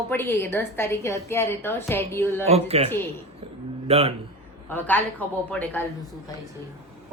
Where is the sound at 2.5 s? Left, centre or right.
Right.